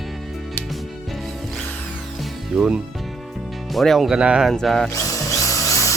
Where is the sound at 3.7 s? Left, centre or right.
Centre.